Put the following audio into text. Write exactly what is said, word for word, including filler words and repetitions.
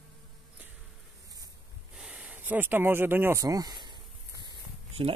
Coś tam może doniosą. Czy na